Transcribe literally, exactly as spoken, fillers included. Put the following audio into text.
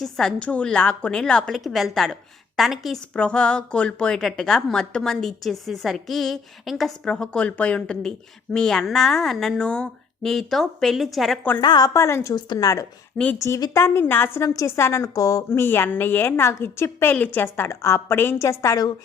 సంజు లాక్కుని లోపలికి వెళ్తాడు. తనకి స్పృహ కోల్పోయేటట్టుగా మత్తుమంది ఇచ్చేసేసరికి ఇంకా స్పృహ కోల్పోయి ఉంటుంది. మీ అన్న నన్ను నీతో పెళ్లి జరగకుండా ఆపాలని చూస్తున్నాడు. నీ జీవితాన్ని నాశనం చేశాననుకో, మీ అన్నయ్యే నాకు ఇచ్చి పెళ్లి చేస్తాడు. అప్పుడేం చేస్తాడు?